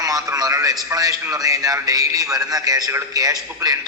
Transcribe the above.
മാത്രമാണ്. അതിനുള്ള എക്സ്പ്ലനേഷൻ എന്ന് പറഞ്ഞു കഴിഞ്ഞാൽ ഡെയിലി വരുന്ന ക്യാഷുകൾ ക്യാഷ് ബുക്കിൽ.